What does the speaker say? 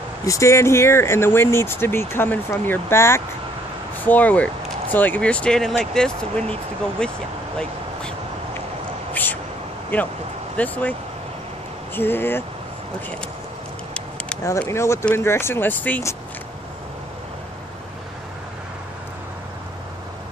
You stand here and the wind needs to be coming from your back forward. So like if you're standing like this, the wind needs to go with you. Like, you know, this way. Yeah. Okay. Now that we know what the wind direction, let's see.